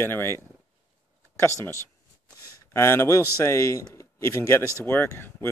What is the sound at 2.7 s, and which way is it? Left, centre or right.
A man's voice, left.